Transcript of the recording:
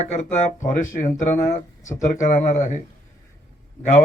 करता फॉरेस्ट यंत्रणा सतर्क राहणार आहे. गावा.